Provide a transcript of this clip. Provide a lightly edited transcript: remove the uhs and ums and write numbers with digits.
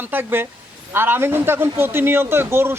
থাকবে। আর আমি কিন্তু এখন প্রতিনিয়ত গরুর।